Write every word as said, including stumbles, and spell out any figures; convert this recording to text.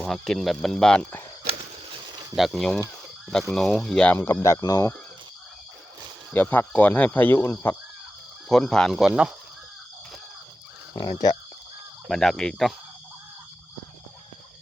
หากินแบบบ้านๆดักยุงดักหนูยามกับดักหนู เดี๋ยวพักก่อนให้พายุมันพัก พ้นผ่านก่อนเนาะ จะ มาดักอีกเนาะ